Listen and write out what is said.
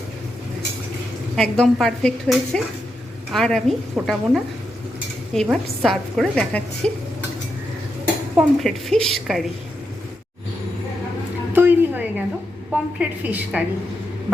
একদম পারফেক্ট হয়েছে, আর আমি ফোটাবো না। এবার সার্ভ করে দেখাচ্ছি pomfret fish curry. তৈরি হয়ে গেল pomfret fish curry.